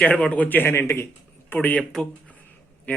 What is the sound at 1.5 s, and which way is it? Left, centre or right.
Speech, left.